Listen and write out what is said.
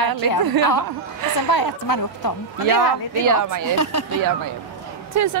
Härligt. Ja. Och sen bara äter man upp dem. Men det är härligt, Ja, det gör man ju. Det gör man ju. Tusen